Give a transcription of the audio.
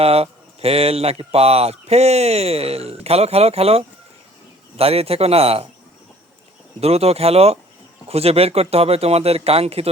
Fail নাকি pass? Fail. খেলো খেলো খেলো, দাঁড়িয়ে থেকো না, দ্রুত খেলো, খুঁজে বের করতে হবে তোমাদের কাঙ্ক্ষিত।